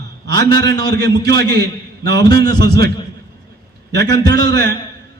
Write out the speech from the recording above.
ಆದಿನಾರಾಯಣ ಅವರಿಗೆ ಮುಖ್ಯವಾಗಿ ನಾವು ಅಭಿನಂದನೆ ಸಲ್ಲಿಸ್ಬೇಕು. ಯಾಕಂತ ಹೇಳಿದ್ರೆ,